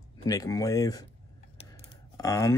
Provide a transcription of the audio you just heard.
Make him wave.